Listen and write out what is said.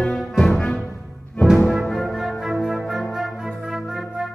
(no speech)